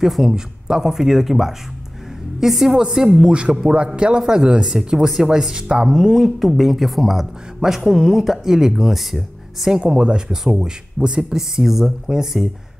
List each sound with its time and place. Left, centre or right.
0.0 s a woman's voice: centre
9.8 s speech: centre